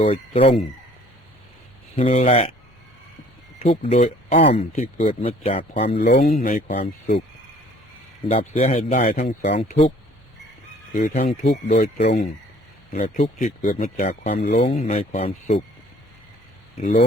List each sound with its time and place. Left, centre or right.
0.0 s speech: left
2.0 s speech: left
3.6 s speech: left
6.0 s speech: left
6.4 s speech: left
8.3 s speech: left
10.9 s speech: left
16.8 s speech: left